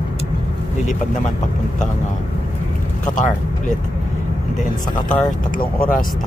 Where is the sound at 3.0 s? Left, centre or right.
Left.